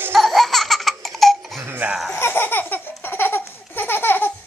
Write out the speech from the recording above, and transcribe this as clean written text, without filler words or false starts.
Nah.